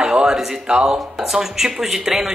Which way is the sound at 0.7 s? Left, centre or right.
Right.